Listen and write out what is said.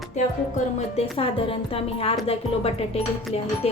त्या कुकरमध्ये साधारणतः मी हे अर्धा किलो बटाटे घेतले आहेत.